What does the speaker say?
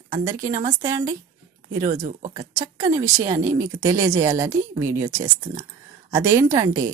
అందరికీ నమస్తే అండి. ఈరోజు ఒక చక్కని విషయాన్ని మీకు తెలియజేయాలని వీడియో చేస్తున్నా. అదేంటంటే,